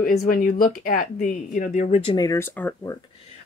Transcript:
Is when you look at the, you know, the originator's artwork.